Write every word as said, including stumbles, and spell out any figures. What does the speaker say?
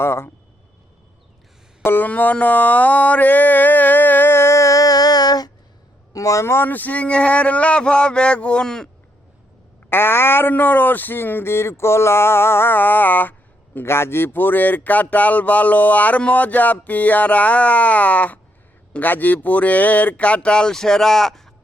মনরে ময়মনসিংহের লাফা বেগুন আর নরসিংদীর কলা, গাজীপুরের কাঁঠাল ভালো আর মজা পিয়ারা, গাজীপুরের কাঁঠাল সেরা।